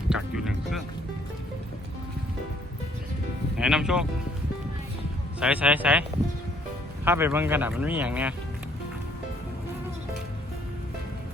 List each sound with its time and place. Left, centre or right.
0.1 s music: centre
3.6 s speech: centre
5.4 s speech: centre